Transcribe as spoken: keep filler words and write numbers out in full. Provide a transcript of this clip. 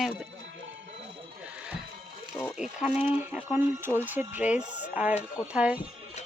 তো এখানে এখন চলছে ড্রেস আর কোথায়।